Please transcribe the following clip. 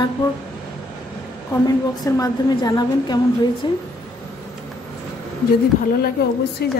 তারপর কমেন্ট বক্সের মাধ্যমে জানাবেন কেমন হয়েছে। যদি ভালো লাগে অবশ্যই।